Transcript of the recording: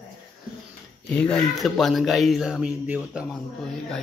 हे गाईचं पान, गाईला आम्ही देवता मानतो. हे गाई.